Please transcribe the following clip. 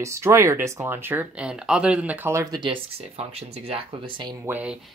Destroyer disc launcher, and other than the color of the discs, it functions exactly the same way.